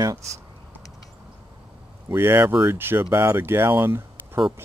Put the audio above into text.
We average about a gallon per